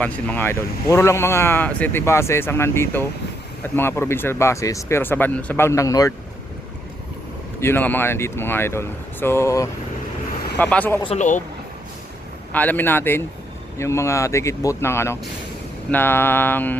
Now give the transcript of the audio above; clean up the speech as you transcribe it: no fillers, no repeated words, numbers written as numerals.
Pansin, mga idol. Puro lang mga city buses ang nandito at mga provincial buses, pero sa bandang north. Yun lang ang mga nandito, mga idol. So papasok ako sa loob. Alamin natin yung mga ticket booth ng ano ng